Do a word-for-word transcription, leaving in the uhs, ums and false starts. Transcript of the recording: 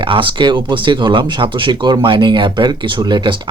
আজকে উপস্থিত হলাম satoshi core mining অ্যাপের কিছু লেটেস্ট।